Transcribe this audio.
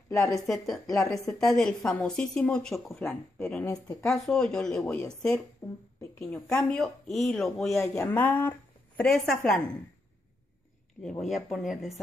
La receta del famosísimo chocoflán, pero en este caso yo le voy a hacer un pequeño cambio y lo voy a llamar fresa flan. Le voy a poner de esa